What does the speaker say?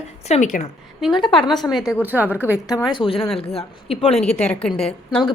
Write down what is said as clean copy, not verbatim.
ശ്രമിക്കണം. നിങ്ങളുടെ പഠന സമയത്തെക്കുറിച്ച് അവർക്ക് വ്യക്തമായ സൂചന നൽകുക. ഇപ്പോൾ എനിക്ക് തിരക്കുണ്ട്, നമുക്ക്.